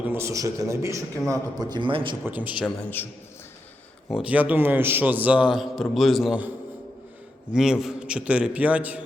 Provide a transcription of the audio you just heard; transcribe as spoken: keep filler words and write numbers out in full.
Будемо сушити найбільшу кімнату, потім меншу, потім ще меншу. От, я думаю, що за приблизно днів чотири-п'ять.